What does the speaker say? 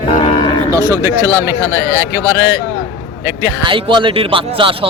দর্শক দেখছিলাম এখানে একেবারে একটি হাই কোয়ালিটির বাচ্চা।